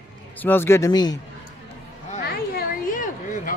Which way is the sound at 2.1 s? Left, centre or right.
Left.